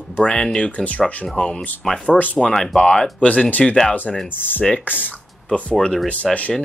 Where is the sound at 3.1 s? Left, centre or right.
Left.